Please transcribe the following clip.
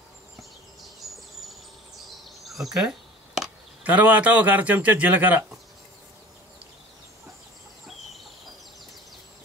Okay, తర్వాత ఒక అర చెంచా జీలకర్ర.